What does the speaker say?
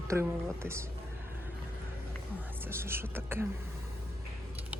Утримуватись. А, це ще що таке?